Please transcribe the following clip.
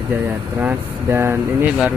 Jayatrans, dan ini baru